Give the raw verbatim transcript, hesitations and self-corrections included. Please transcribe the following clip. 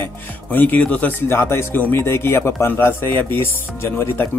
वहीं की दोस्तों जहाँ तक इसकी उम्मीद है कि आपका पंद्रह से या बीस जनवरी तक।